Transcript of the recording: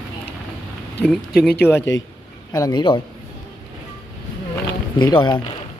Chưa nghỉ trưa hả chị? Hay là nghỉ rồi? Nghỉ rồi hả?